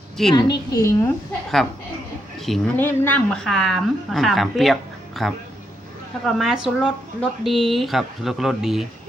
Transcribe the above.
จิ้น อันนี้ขิง ครับ ขิง อันนี้น้ำมะขาม น้ำมะขามเปียกครับ แล้วก็มาชูรส รสดี ครับ ชูรสก็รสดี